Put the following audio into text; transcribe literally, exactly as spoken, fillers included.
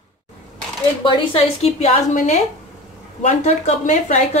एक बड़ी साइज की प्याज मैंने one third cup में फ्राई कर।